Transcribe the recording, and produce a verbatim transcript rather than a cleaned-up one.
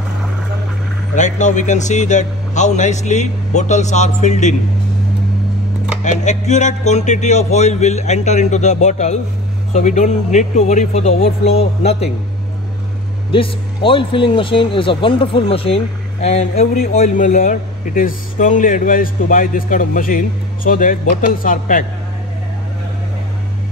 Right now we can see that how nicely bottles are filled in, and accurate quantity of oil will enter into the bottle, so we don't need to worry for the overflow, nothing. This oil filling machine is a wonderful machine, and every oil miller, it is strongly advised to buy this kind of machine so that bottles are packed.